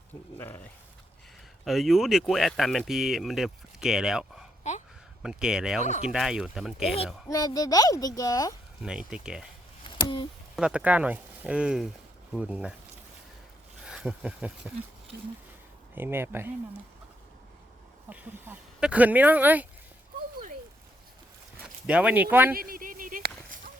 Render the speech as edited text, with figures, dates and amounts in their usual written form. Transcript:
ไหนเออยูเดี๋ยวกูแอตตามมันพี่มันเดี๋ยวแก่แล้ว มันแก่แล้วมันกินได้อยู่แต่มันแก่แล้ว Men det där är inte gay. ไหนแต่แก่ Mm. เราตะกร้าหน่อย เออคุณนะ ให้แม่ไป ให้มามาขอบคุณค่ะ ตะขืนไม่น้องเอ้ย เดี๋ยววันนี้ก่อน นี่ดินี่ดิ.